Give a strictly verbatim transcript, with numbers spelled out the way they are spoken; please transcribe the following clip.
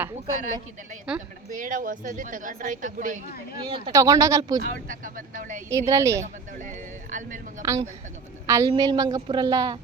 ಬೇಡ, ಹೊಸದೇ ತಗೊಂಡ್ರಾಯ್ತು ಬಿಡಿ. ತಗೊಂಡೋಗಲ್ ಪೂಜೆ. ಇದ್ರಲ್ಲಿ ಹಂಗ್ ಅಲ್ಮೇಲ್ ಮಂಗಪುರಲ್ಲ.